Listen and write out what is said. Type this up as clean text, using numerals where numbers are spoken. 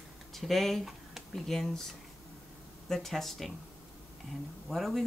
Today begins the testing. And what are we